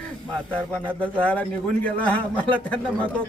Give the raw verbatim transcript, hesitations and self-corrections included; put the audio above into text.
म्हातारपणातला सहारा निघून गेला. मला त्यांना महत्व.